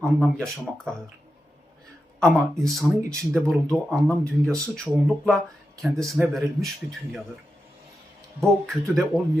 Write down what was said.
Anlam yaşamaktadır. Ama insanın içinde bulunduğu anlam dünyası çoğunlukla kendisine verilmiş bir dünyadır. Bu kötü de olmayabilir.